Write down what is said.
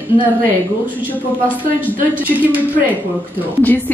Në rregull, kështu që po pastroj çdo gjë që kemi prekur këtu. Gjithë.